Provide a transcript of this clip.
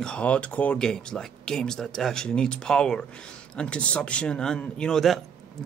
Hardcore games, like games that actually need power and consumption, and you know that.